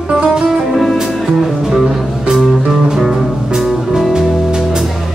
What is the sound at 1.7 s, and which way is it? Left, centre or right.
Music, centre.